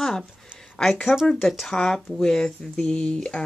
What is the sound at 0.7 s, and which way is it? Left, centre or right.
Speech, centre.